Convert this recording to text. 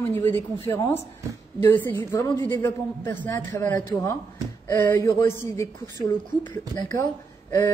Au niveau des conférences, c'est vraiment du développement personnel à travers la Torah. Il y aura aussi des cours sur le couple, d'accord?